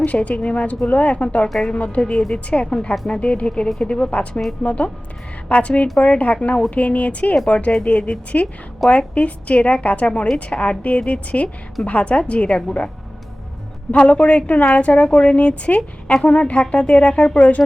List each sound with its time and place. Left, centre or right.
0.0 s a woman's voice: left
13.9 s a woman's voice: left